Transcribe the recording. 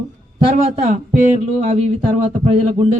తర్వాత పేర్లు అవి ఇవి తర్వాత ప్రజల గుండె.